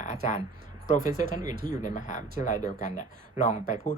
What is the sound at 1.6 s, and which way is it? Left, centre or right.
Speech, centre.